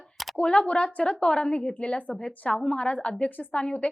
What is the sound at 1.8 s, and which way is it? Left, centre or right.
Speech, left.